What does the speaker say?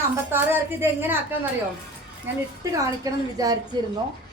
56കാർക്ക് ഇത് എങ്ങനെ ആക്കാന്നറിയോ? ഞാൻ ഇട്ട് കാണിക്കണം എന്ന് വിചാരിച്ചിരുന്നു.